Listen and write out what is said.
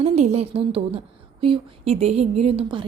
കാണണ്ടില്ലായിരുന്നു എന്ന് തോന്നുന്നു. അയ്യോ, ഇദ്ദേഹം ഇങ്ങനെയൊന്നും.